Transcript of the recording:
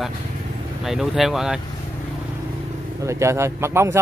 Này nuôi thêm các bạn ơi. Đó là chơi thôi. Mặt bông sao?